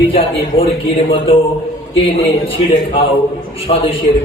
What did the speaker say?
জাতি বর্গির মতো টেনে ছিঁড়ে খাও স্বদেশের।